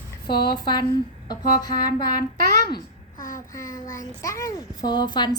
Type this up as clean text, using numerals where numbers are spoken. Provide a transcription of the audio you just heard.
ฟอฟันพอพานวานตั้ง พอพาวันตั้ง ฟอฟัน